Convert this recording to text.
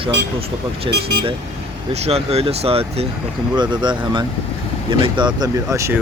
Şu an toz toprak içerisinde ve şu an öğle saati. Bakın burada da hemen yemek dağıtan bir aşevi.